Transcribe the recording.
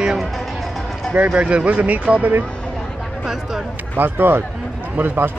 Very, very good. What's the meat called, baby? Pastor. Pastor. What is pastor?